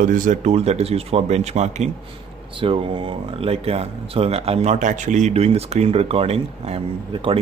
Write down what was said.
So this is a tool that is used for benchmarking. So I'm not actually doing the screen recording. I am recording.